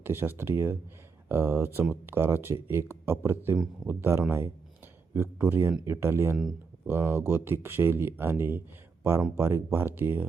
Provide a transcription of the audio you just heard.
शास्त्रीय चमत्काराचे एक अप्रतिम उदाहरण आहे. विक्टोरियन, इटालियन, गोथिक शैली आणि पारंपरिक भारतीय.